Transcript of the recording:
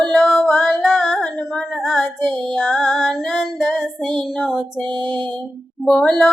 બોલો વાલા હનુમાન, આજે આનંદ શેનો છે? બોલો.